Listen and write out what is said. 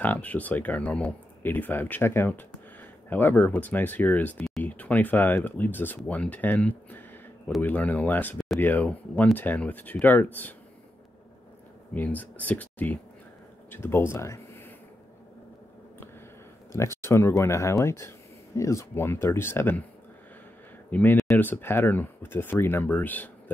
tops, just like our normal 85 checkout. However, what's nice here is the 25 leaves us 110. What did we learn in the last video? 110 with two darts means 60 to the bullseye. The next one we're going to highlight is 137. You may notice a pattern with the three numbers.